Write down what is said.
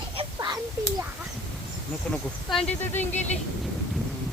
नको नको. पांडी तुटून गेली.